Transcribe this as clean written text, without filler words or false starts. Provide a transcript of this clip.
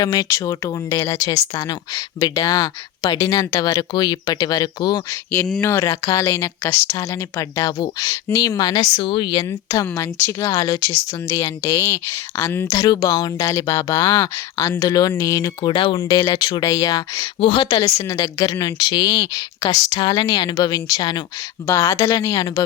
చోటు ఉండేలా చేస్తాను. బిడ్డ, పడినంత వరకు ఇప్పటి వరకు ఎన్నో రకాలైన కష్టాలని పడ్డావు. నీ మనసు ఎంత మంచిగా ఆలోచిస్తుంది అంటే, అందరూ బాగుండాలి బాబా, అందులో నేను కూడా ఉండేలా చూడయ్యా. ఊహ తెలిసిన దగ్గర నుంచి కష్టాలని అనుభవించాను, బాధలని.